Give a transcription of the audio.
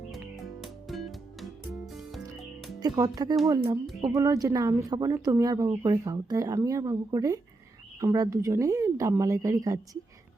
কর্তাকে বললাম, ও বললো যে না আমি খাবো না, তুমি আর বাবু করে খাও। তাই আমি আর বাবু করে আমরা দুজনে ডাব মালাইকারি খাচ্ছি।